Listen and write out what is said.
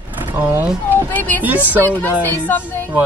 Oh. Oh, baby, he's so nice. Can I say something? What?